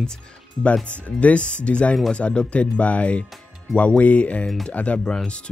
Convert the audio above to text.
But this design was adopted by Huawei and other brands too.